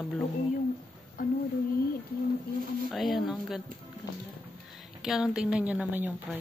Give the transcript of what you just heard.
Bloom. Oo, yung ano, Rui, yung ano. Ayan, oh, ang ganda. Kaya lang tingnan nyo naman yung price.